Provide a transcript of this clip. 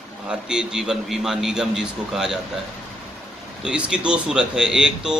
भारतीय जीवन बीमा निगम जिसको कहा जाता है। तो इसकी दो सूरत है, एक तो।